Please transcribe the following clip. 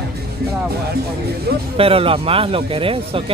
Bravo, Pero lo amás, lo querés, ¿o qué?